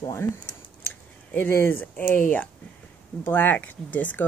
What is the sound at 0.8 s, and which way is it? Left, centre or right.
Speech, left.